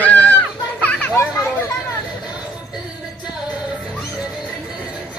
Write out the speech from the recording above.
ஒரே மாதிரி.